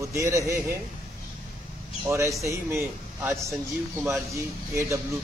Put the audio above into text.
वो दे रहे हैं। और ऐसे ही में आज संजीव कुमार जी AW।